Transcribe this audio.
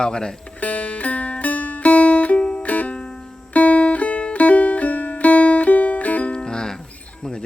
าก็ได้ มันก็จ